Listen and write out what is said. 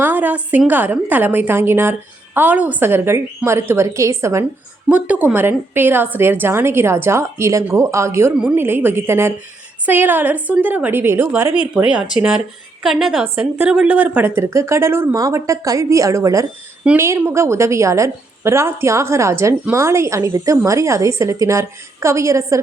மாரா சிங்காரம் தலைமை தாங்கினார். ஆலோசகர்கள் மருத்துவர் கேசவன், முத்துக்குமரன், பேராசிரியர் ஜானகிராஜா, இளங்கோ ஆகியோர் முன்னிலை வகித்தனர். செயலாளர் சுந்தர வடிவேலு வரவேற்புரை ஆற்றினார். கண்ணதாசன் திருவள்ளுவர் படத்திற்கு கடலூர் மாவட்ட கல்வி அலுவலர் நேர்முக உதவியாளர் ரா. தியாகராஜன் மாலை அணிவித்து மரியாதை செலுத்தினார். கவியரசர்.